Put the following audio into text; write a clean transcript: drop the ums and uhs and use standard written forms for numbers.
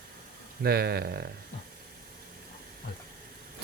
네.